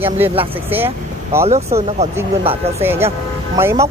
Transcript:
Em liên lạc sạch sẽ. Đó, nước sơn nó còn zin nguyên bản theo xe nhá. Máy móc.